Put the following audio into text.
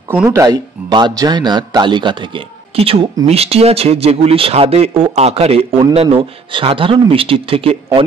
কোনোটাই বাদ যায় না তালিকা থেকে। কিছু মিষ্টি আছে যেগুলি স্বাদে ও আকারে অন্যান্য সাধারণ মিষ্টির থেকে অনেক।